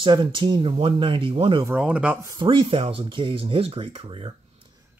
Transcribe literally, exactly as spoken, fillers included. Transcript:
seventeen and one ninety-one overall, and about three thousand Ks in his great career.